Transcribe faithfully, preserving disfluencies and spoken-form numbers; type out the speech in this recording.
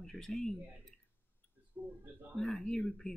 What you're saying. Not hear repeat.